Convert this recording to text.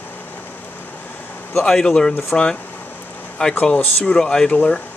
The idler in the front I call a pseudo idler.